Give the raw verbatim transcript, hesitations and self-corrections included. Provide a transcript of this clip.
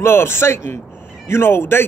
love Satan, you know, they